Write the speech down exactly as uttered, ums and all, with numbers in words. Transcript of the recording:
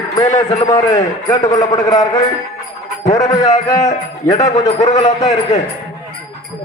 மேலே செல்லுமாறு கேட்டுக்கொள்ளப்படுகிறார்கள். பொறுமையாக, இடம் கொஞ்சம் குறுகலாக தான் இருக்கு.